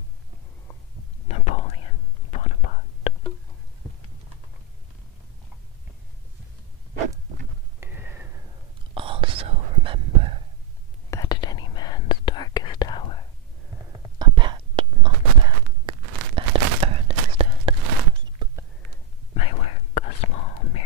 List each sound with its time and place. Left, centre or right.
1.2 s whispering: left
8.9 s whispering: right
11.1 s whispering: left
14.1 s whispering: right
19.3 s whispering: left